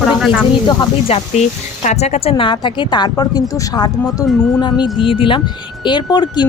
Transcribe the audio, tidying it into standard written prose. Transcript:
করে ভেজে নিতে হবে যাতে কাঁচা কাঁচা না থাকে। তারপর কিন্তু স্বাদ মতো নুন আমি দিয়ে দিলাম। এরপর।